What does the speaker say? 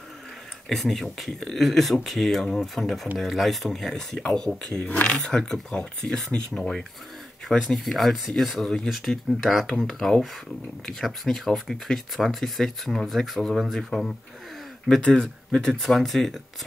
Ist nicht okay. Ist okay. Also von der Leistung her ist sie auch okay. Sie ist halt gebraucht. Sie ist nicht neu. Ich weiß nicht, wie alt sie ist. Also hier steht ein Datum drauf. Und ich habe es nicht rausgekriegt. 2016-06. Also wenn sie vom Mitte